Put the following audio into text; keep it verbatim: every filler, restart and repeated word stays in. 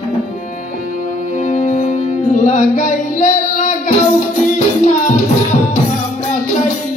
লাগাইলে লাগাও কি না।